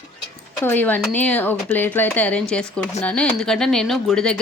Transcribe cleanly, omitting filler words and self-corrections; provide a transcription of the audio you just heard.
So ఇవన్నీ ఒక ప్లేట్లో అయితే అరేంజ్ చేసుకుంటున్నాను, ఎందుకంటే నేను గుడి దగ్గర.